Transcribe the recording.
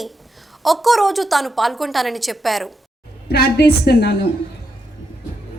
ఒక్కో రోజు తాను పాల్గొంటానని చెప్పారు. ప్రార్థిస్తున్నాను.